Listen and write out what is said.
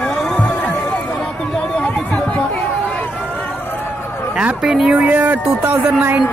Happy New Year 2019.